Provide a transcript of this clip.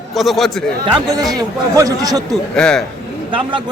কত কচ্ছে? দাম কত? 65-70। হ্যাঁ। দাম লাগবে।